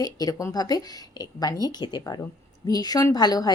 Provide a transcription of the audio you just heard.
এরকমভাবে বানিয়ে খেতে পারো, ভীষণ ভালো হয়।